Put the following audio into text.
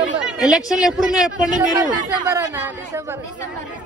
ఎలక్షన్లు ఎప్పుడున్నాయి చెప్పండి మీరు? డిసెంబర్ అన్న, డిసెంబర్.